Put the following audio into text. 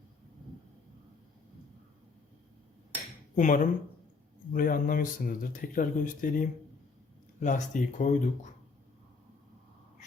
Umarım burayı anlamışsınızdır. Tekrar göstereyim. Lastiği koyduk.